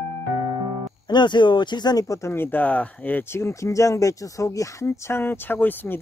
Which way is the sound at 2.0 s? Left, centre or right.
Left.